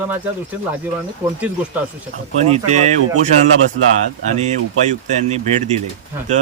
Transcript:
दृष्टीने लाजीरवाणी कोणतीच गोष्ट असू शकत. आपण इथे उपोषणाला बसला आहात आणि उपायुक्त यांनी भेट दिली तर.